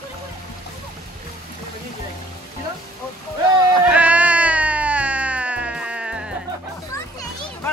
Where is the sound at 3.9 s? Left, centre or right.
Centre.